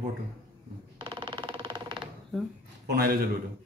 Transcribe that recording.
Phone aile jalo.